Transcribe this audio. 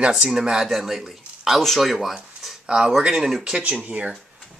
Not seen the Mad Den lately? I will show you why. We're getting a new kitchen here.